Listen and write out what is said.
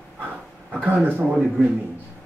I can't understand what the green means.